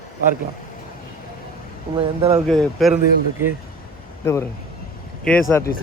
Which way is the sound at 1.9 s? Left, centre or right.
Right.